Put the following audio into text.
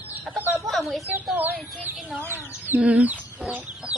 Ato ka bo amo isiw to, ay chicken no. So, ako.